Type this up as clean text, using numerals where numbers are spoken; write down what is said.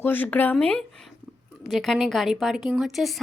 কোষগ্রামে যেখানে গাড়ি পার্কিং হচ্ছে।